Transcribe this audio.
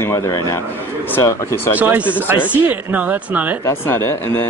Weather right now. So, okay, so I see it. No, that's not it. That's not it. And then.